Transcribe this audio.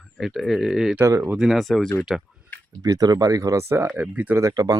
এটার অধীনে আছে ওই যে ওইটা ভিতরে বাড়ি ঘর আছে, ভিতরে একটা।